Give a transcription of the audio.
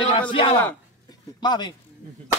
Desgraciada. Mami.